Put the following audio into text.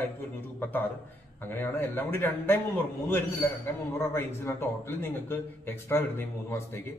1136. അങ്ങനെയാണ് എല്ലാം കൂടി 2300, 3 വരുന്നില്ല, 2300 റേഞ്ചിലാണ് ടോട്ടൽ നിങ്ങൾക്ക് എക്സ്ട്രാ വരുന്നത് ഈ 3 മാസത്തേക്ക്.